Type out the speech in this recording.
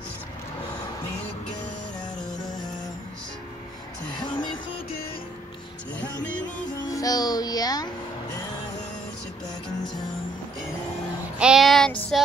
So yeah. And so.